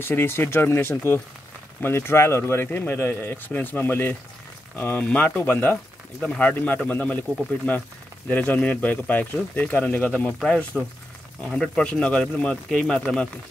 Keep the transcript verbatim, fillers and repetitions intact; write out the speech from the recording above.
यसरी सिड जर्मिनेसनको मैले ट्रायलहरू गरेको थिएँ। मेरो एक्सपिरियन्समा मैले माटोभन्दा, एकदम हार्डी माटोभन्दा मैले कोकोपिटमा धेरै जर्मिनेट भएको पाएको छु। त्यही कारणले गर्दा म प्रायः जस्तो हन्ड्रेड पर्सेन्ट नगरे पनि म केही मात्रामा।